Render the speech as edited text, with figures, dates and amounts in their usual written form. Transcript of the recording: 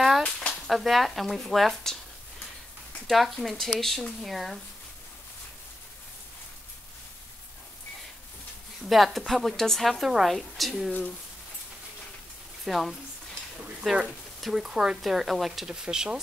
Of that, and we've left documentation here that the public does have the right to film to record their elected officials.